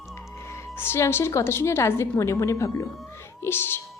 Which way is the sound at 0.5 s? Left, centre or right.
Left.